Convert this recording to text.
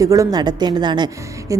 കളും നടത്തേണ്ടതാണ്.